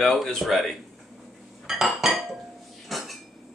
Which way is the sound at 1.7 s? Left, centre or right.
Centre.